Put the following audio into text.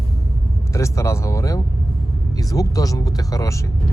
300 раз говорив, і звук должен бути хороший.